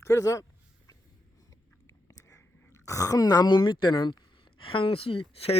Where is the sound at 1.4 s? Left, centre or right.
Left.